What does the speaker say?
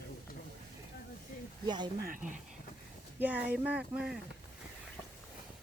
ใหญ่มากไง ใหญ่มากมาก